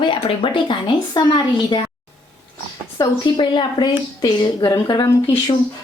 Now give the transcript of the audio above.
હવે આપણે બટેકાને સમારી લીધા. સૌથી પહેલાં આપણે તેલ ગરમ કરવા મૂકીશું.